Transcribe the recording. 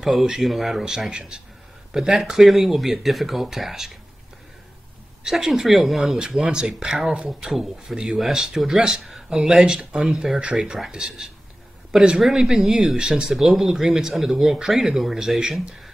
Impose unilateral sanctions. But that clearly will be a difficult task. Section 301 was once a powerful tool for the U.S. to address alleged unfair trade practices, but has rarely been used since the global agreements under the World Trade Organization.